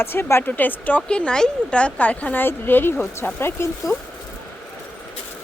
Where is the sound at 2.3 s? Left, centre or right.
Left.